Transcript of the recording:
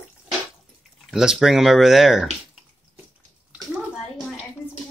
And let's bring them over there. Come on, buddy. You want to open some?